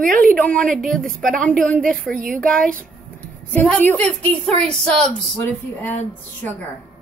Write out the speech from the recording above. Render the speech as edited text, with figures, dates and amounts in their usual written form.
Really don't want to do this, but I'm doing this for you guys. Since you have 53 subs. What if you add sugar?